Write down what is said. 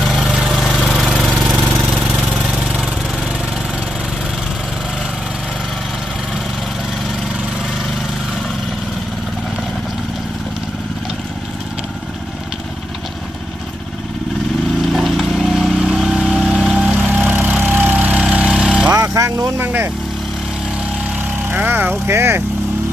อ๋อ ข้างนู้นมั่งเด้ โอเค